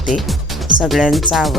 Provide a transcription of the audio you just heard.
सगळ्यांचा.